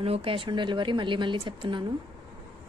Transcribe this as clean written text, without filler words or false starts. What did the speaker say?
No cash on delivery, మళ్ళీ మళ్ళీ చెప్తున్నాను.